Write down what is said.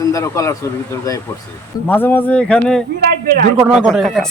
কলার চুরির ভিতরে যাই পড়ছে। মাঝে মাঝে এখানে দুর্ঘটনা ঘটে।